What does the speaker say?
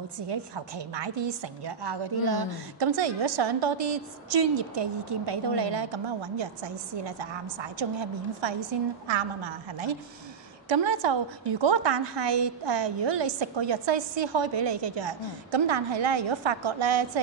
自己求其買啲成藥啊嗰啲啦。咁即係如果想多啲專業嘅意見俾到你咧，咁樣揾藥劑師咧就啱晒，仲要係免費先啱啊嘛，係咪？咁咧就如果但係如果你食個藥劑師開俾你嘅藥，咁但係咧如果發覺咧即係。